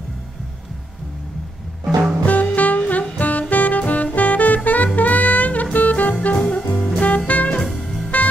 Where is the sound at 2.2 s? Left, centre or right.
Left.